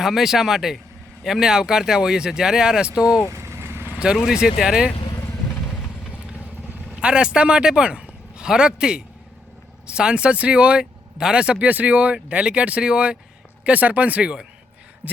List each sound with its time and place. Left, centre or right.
0.0 s speech: centre
3.2 s vehicle: right
4.3 s speech: centre
5.6 s vehicle: left
7.0 s speech: centre
11.6 s speech: right